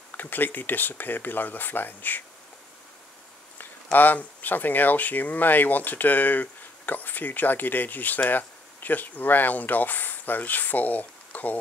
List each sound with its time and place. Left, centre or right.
0.2 s speech: left
3.5 s speech: left